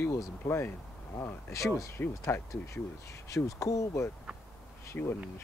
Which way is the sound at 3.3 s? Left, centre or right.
Left.